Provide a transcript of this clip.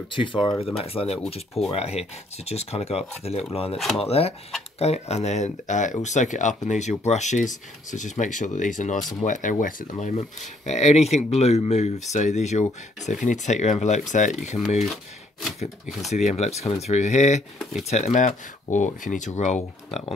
Too far over the max line, it will just pour out here. So just kind of go up to the little line that's marked there. Okay, and then it will soak it up, and these are your brushes. So just make sure that these are nice and wet. They're wet at the moment. Anything blue moves, so if you need to take your envelopes out, you can move. You can see the envelopes coming through here. You take them out, or if you need to roll that one.